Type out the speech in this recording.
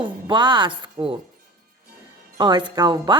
Ковбаску. Ось ковбаска.